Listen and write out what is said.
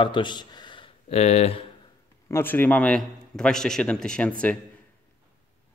Wartość, no czyli mamy 27 tysięcy.